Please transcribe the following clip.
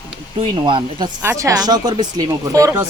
2 in 1, এটা ফর্সাও করবে, স্লিমও করবে। এটা।